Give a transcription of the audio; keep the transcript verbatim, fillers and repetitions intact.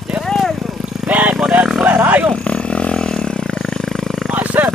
Vem aí, poder de fuleiragem, homem. Mas é.